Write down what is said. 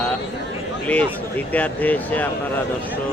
Please দ্বিতীয়ার্ধে এসে আপনারা দর্শক।